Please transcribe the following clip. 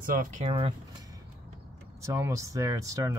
It's off camera. It's almost there. It's starting to